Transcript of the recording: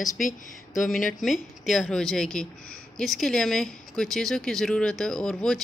Recipe 2 minute में तैयार हो जाएगी। इसके लिए हमें कुछ चीज़ों की ज़रूरत है और वो।